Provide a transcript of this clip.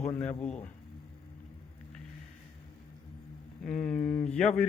Не було. Я